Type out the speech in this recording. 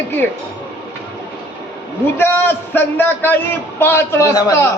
की उद्या संध्याकाळी 5 वाजता.